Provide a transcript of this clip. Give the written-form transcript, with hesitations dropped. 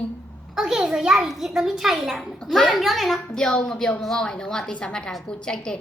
Okay ဆိုရပြီသမီးချရေးလိုက်အောင်မမပြောနေနော်။ မပြောဘူးမပြောဘူးမမဝိုင်လုံးဝသေချာမှတ်ထားကိုကြိုက်တဲ့။